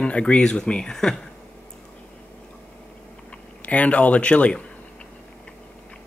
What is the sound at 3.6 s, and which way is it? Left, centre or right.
Speech, left.